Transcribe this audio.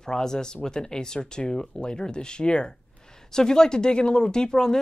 Surprise us with an Acer 2 later this year. So if you'd like to dig in a little deeper on this,